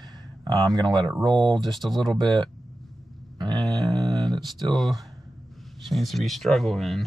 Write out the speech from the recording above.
I'm gonna let it roll just a little bit, and it still seems to be struggling.